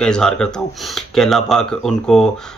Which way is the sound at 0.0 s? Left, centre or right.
Centre.